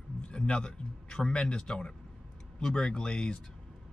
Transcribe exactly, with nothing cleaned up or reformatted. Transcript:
Another tremendous donut. Blueberry glazed.